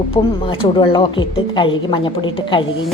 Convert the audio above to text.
ഉപ്പും ചൂടുവെള്ളമൊക്കെ ഇട്ട് കഴുകി, മഞ്ഞപ്പൊടി ഇട്ട് കഴുകി.